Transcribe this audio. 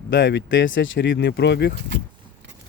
9 тисяч, рідний пробіг.